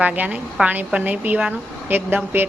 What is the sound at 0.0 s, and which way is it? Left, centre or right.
A woman's voice, centre.